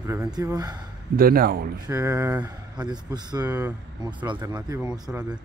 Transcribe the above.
Preventivă. DNA-ului. Și a dispus o măsură alternativă, măsura de